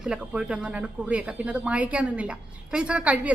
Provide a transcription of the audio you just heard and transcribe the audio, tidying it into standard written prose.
ത്തിലൊക്കെ പോയിട്ട് വന്നുകൊണ്ടാണ് കുറിയൊക്കെ. പിന്നെ അത് മായ്ക്കാൻ നിന്നില്ല. ഫേസൊക്കെ കഴുകി.